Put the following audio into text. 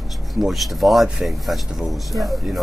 It's more just a vibe thing, festivals. Yeah. You know.